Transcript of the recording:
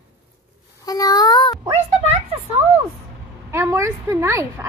Hello? Where's the box of souls? And where's the knife?